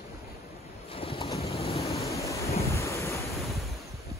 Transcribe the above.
(no speech)